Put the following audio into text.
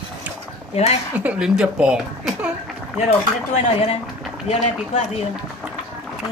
เห็นไหม ลิ้นจะป่อง เดี๋ยวเรากินด้วยหน่อยเดี๋ยวนะเดี๋ยวเลยปิดว่าดี